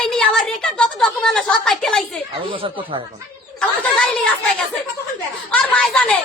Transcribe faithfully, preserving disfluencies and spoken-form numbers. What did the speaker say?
নিয়ে আমার রেকর্ড যত ডকুমেন্ট সব কাটতে লাইছে। আবুল বাশার কোথায় এখন? আমার তো গাড়ি নিয়ে রাস্তায় গেছে, আর ভাই জানে।